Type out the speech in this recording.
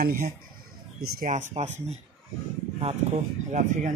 है। इसके आसपास में आपको रफ़ीगंज।